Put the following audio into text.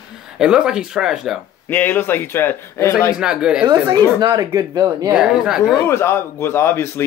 It looks like he's trash though. Yeah, he looks like he's trash. It looks like he's not good. It looks like he's not a good villain. Yeah, he's not Garou was obviously.